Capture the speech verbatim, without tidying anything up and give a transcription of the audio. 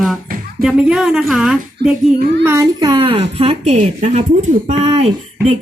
ดรัมเมเยอร์นะคะ เด็กหญิงมานิกาพาเกตนะคะ ผู้ถือป้ายเด็ก